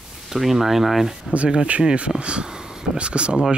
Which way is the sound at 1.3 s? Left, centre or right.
Right.